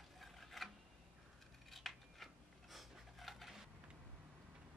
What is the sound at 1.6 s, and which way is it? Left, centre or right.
Scissors, centre.